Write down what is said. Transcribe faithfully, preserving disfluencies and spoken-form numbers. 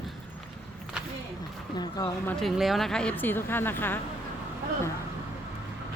นะก็มาถึงแล้วนะคะ FC ทุกท่านนะคะ นะ